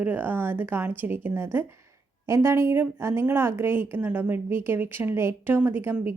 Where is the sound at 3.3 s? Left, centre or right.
Right.